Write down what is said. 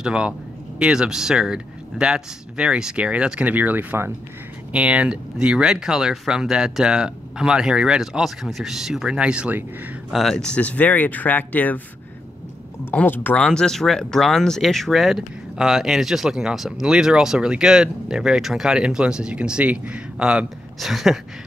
Of all, is absurd. That's very scary. That's going to be really fun. And the red color from that Hamada Hairy Red is also coming through super nicely. It's this very attractive, almost bronze-ish red, and it's just looking awesome. The leaves are also really good. They're very truncata influenced, as you can see. So